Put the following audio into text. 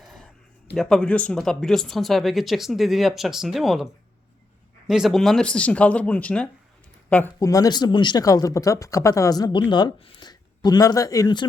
Yapabiliyorsun Batu. Biliyorsun son sayfaya geçeceksin, dediğini yapacaksın değil mi oğlum? Neyse bunların hepsini şimdi kaldır bunun içine. Bak bunların hepsini bunun içine kaldır Batu. Kapat ağzını, bunu da al. Bunları da elin içine.